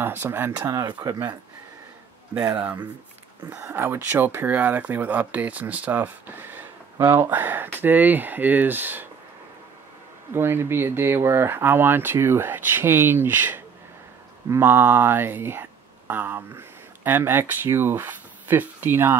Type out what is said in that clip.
Some antenna equipment that I would show periodically with updates and stuff. Well, today is going to be a day where I want to change my MXU 59.